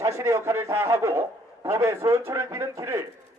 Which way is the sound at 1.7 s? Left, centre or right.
Right.